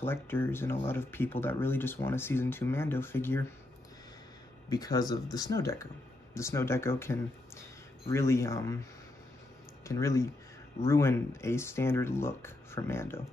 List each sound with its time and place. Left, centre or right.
0.0 s speech: centre
4.6 s speech: centre
9.8 s speech: centre